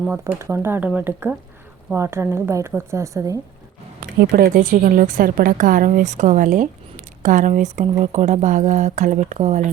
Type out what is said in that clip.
మూత పెట్టుకుంటే ఆటోమేటిక్గా వాటర్ అనేది బయటకు వచ్చేస్తుంది. ఇప్పుడైతే చికెన్లోకి సరిపడా కారం వేసుకోవాలి. కారం వేసుకొని కూడా బాగా కలబెట్టుకోవాలి.